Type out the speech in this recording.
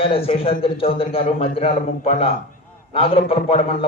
శేషాద్రి చౌదరి గారు, మద్దిరాల ముప్పాళ్ళ, నాగులుప్పలపాడు మండలం.